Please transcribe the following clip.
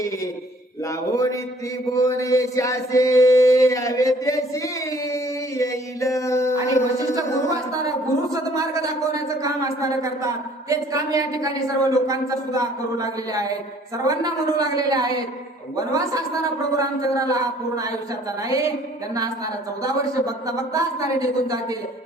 लावून त्रिभुवन यशासे अयोध्येशी येईल. आणि वशिष्ठ गुरु असणारा गुरु सन्मार्ग दाखवण्याचं काम असणारं करतात. तेच काम या ठिकाणी सर्व लोकांचा सुद्धा करू लागलेले आहेत, सर्वांना म्हणू लागलेले आहेत. वनवास असताना प्रभू रामचंद्राला हा पूर्ण आयुष्याचा नाही, त्यांना असणारा 14 वर्ष बघता बघता असणारे निघून जाते.